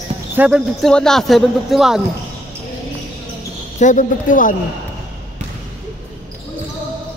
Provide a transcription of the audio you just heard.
7:51 na, 7:51. 7:51.